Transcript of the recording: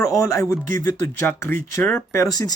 Overall, I would give it to Jack Reacher, pero since